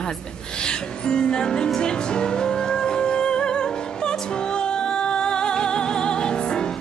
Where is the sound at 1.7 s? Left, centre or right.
Centre.